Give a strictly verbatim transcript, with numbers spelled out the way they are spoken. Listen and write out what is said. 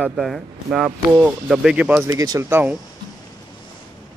आता है। मैं आपको डब्बे के पास लेके चलता हूँ।